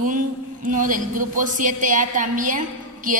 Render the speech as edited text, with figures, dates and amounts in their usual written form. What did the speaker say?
Alumno del grupo 7A también.